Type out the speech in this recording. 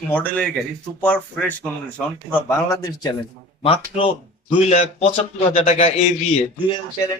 মডেলের গাড়ি, super fresh condition, পুরো বাংলাদেশ চ্যালেঞ্জ, মাত্র 2,75,000 টাকা ABS, dual channel.